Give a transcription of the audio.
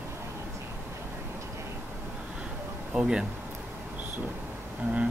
Okay, so.